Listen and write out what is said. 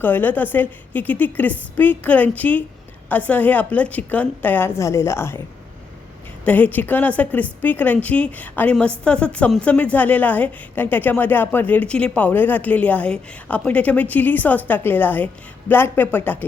कळलंच असेल की किती क्रिस्पी क्रंची असं हे आपलं चिकन तयार झालेलं आहे. तर हे चिकन असं क्रिस्पी क्रंची आणि मस्त असं चमचमीत झालेलं आहे, कारण त्याच्यामध्ये आपण red chilli powder घातलेली आहे, आपण त्याच्यामध्ये चिली सॉस टाकलेला आहे, ब्लॅक पेपर टाकले.